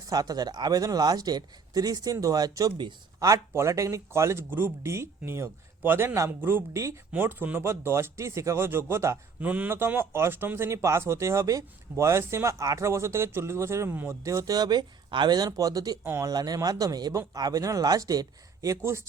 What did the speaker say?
7,000। আবেদন last date 30/3/2024। 8 polytechnic college group D নিয়োগ। পদের নাম গ্রুপ ডি, মোট শূন্যপদ 10টি। শিক্ষাগত যোগ্যতা ন্যূনতম অষ্টম শ্রেণী পাস হতে হবে। বয়সসীমা 18 বছর থেকে 40 বছরের মধ্যে হতে হবে। আবেদন পদ্ধতি অনলাইনের মাধ্যমে এবং আবেদনের লাস্ট ডেট 21।